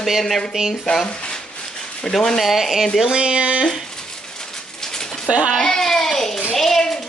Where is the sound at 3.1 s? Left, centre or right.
Right.